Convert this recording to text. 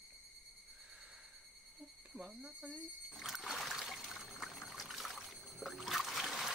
真ん中でいい。